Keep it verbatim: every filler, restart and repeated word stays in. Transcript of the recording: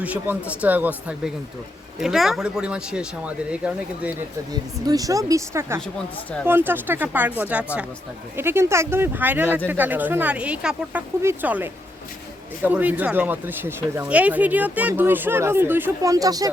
দুইশো পঞ্চাশ টাকা গজ থাকবে কিন্তু। এগুলো এটা? কাপড়ের পরিমাণ শেষ আমাদের, এই কারণে কিন্তু এই রেটটা দিয়ে দিচ্ছি। দুইশো বিশ টাকা। দুইশো পঞ্চাশ টাকা। পঞ্চাশ টাকা পার গজ। আচ্ছা, পার গজ থাকবে। এটা কিন্তু একদমই ভাইরাল একটা ম্যাজেন্টা কালার, হ্যাঁ। কালেকশন, আর এই কাপড়টা খুবই চলে। এই কাপড় ভিডিও দেওয়া মাত্র শেষ হয়ে যায় আমাদের। এই ভিডিওতে দুইশো পরিমাণ অল্প করে আছে। এবং দুইশো পঞ্চাশের।